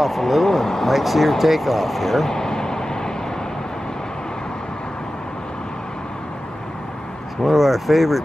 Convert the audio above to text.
Off a little and might see her take off here. It's one of our favorite